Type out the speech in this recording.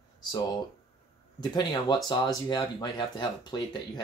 So depending on what saws you have, you might have to have a plate that you